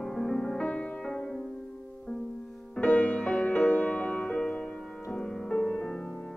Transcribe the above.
(no speech)